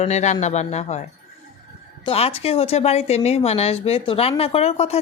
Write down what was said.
ধরনের রান্না বান্না হয়। তো আজকে হচ্ছে বাড়িতে মেহমান আসবে, তো রান্না করার কথা।